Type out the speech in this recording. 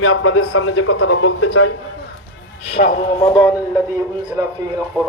আমি আপনাদের সামনে যে কথাটা বলতে চাই, শাহরু রমাদান আল্লাযী উনজিলা ফীহিল।